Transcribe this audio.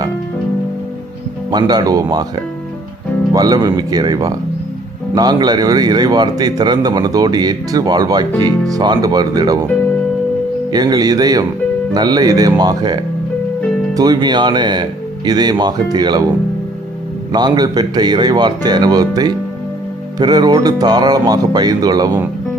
மன்றாடுவோமாக. வல்லமை மிக்க இறைவா, நாங்கள் அனைவரும் இறைவார்த்தை திறந்த மனதோடு ஏற்று வாழ்வாக்கி சான்று பகிர்ந்திடவும், எங்கள் இதயம் நல்ல இதயமாக, தூய்மையான இதயமாக திகழவும், நாங்கள் பெற்ற இறைவார்த்தை அனுபவத்தை பிறரோடு தாராளமாக பகிர்ந்து கொள்ளவும்.